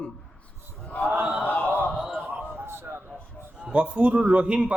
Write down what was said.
গফুরুর রহিম।